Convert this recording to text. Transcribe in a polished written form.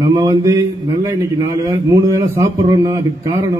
நம்ம வந்து நல்லா இன்னைக்கு 4 வேளை 3 வேளை சாப்பிட்றோம்னா அதுக்கு காரணம்.